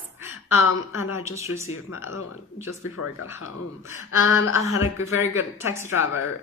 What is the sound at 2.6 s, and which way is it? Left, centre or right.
Speech, left.